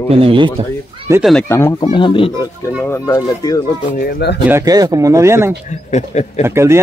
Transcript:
Tienen lista. Ni te conectamos a comer sandía. Que no andan metidos, no consiguen nada. Mira aquellos como no vienen. Aquel día.